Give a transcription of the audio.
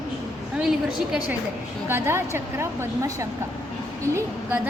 ಇಲ್ಲಿ ಹೃಷಿಕೇಶ ಇದೆ. ಗದಾ, ಚಕ್ರ, ಪದ್ಮ, ಶಂಖ. ಇಲ್ಲಿ ಗದಾ.